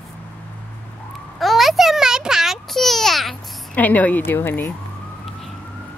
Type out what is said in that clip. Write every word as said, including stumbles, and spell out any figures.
What's in my package? I know you do, honey.